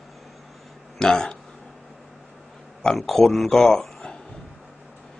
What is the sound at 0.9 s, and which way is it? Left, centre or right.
Speech, centre.